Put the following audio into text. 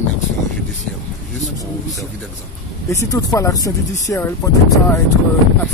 Une action judiciaire, juste pour servir d'exemple. Et si toutefois l'action judiciaire, elle prend du temps à être